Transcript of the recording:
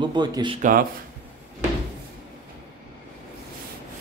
Глубокий шкаф.